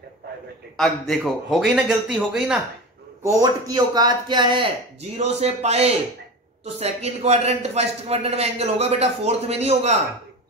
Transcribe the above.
अब देखो हो गई ना गलती, हो गई ना। कोट की औकात क्या है, 0 से पाए, तो second quadrant first quadrant में एंगल होगा बेटा, फोर्थ में नहीं होगा।